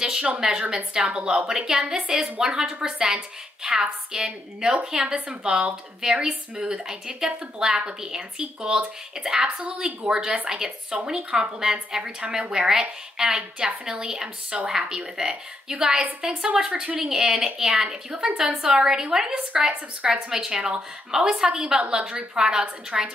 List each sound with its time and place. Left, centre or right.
0.0 s a woman's voice: centre